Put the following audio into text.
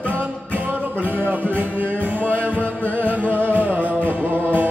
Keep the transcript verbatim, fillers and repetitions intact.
Капітан корабля піднімає мене на.